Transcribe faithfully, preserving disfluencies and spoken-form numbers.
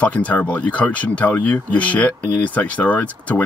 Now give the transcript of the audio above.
Fucking terrible. Like, your coach shouldn't tell you you're shit and you need to take steroids to win.